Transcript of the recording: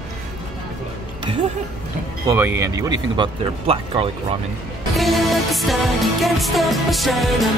What about you, Andy? What do you think about their black garlic ramen? Feeling like a star, you can't stop my shine.